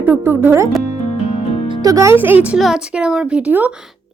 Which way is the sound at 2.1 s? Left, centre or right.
Right.